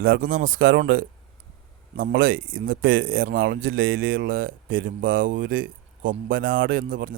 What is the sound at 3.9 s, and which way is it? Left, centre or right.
Speech, right.